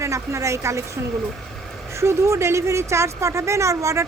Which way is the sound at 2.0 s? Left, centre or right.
Right.